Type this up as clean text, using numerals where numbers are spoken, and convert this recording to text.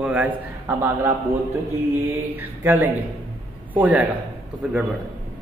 Guys. अब अगर आप बोलते हो कि ये कर लेंगे, हो जाएगा, तो फिर गड़बड़ है।